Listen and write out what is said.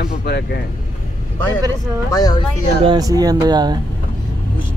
Para que vaya, vaya, hoy sí ya. Vienen siguiendo ya.